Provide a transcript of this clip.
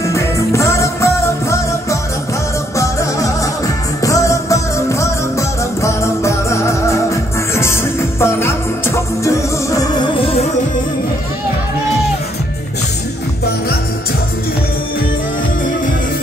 바람 바람 바람 바람 바람 바람 바람 바람 바람 바람 바람 바람 신바람 청주 신바람 청주.